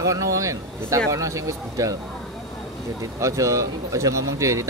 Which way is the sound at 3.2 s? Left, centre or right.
Right.